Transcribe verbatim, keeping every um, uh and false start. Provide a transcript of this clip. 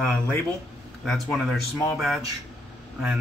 Uh, label. That's one of their small batch, and